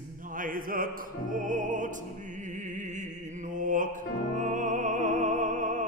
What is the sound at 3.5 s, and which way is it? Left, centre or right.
Music, right.